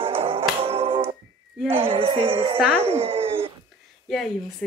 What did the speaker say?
E aí, vocês gostaram? E aí, vocês